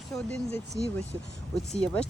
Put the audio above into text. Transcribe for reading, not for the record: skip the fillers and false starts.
Один зацвів, ось оці, бачите.